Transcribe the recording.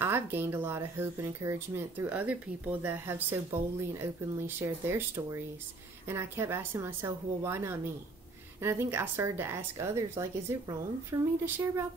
I've gained a lot of hope and encouragement through other people that have so boldly and openly shared their stories. And I kept asking myself, well, why not me? And I think I started to ask others, like, is it wrong for me to share about